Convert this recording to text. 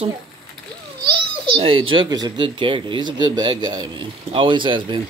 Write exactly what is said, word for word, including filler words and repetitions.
Hey, Joker's a good character. He's a good bad guy, man. Always has been.